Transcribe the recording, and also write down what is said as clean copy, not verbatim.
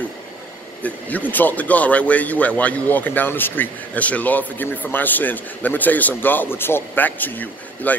You can talk to God right where you at while you walking down the street and say, Lord, forgive me for my sins. Let me tell you something. God will talk back to you. You're like,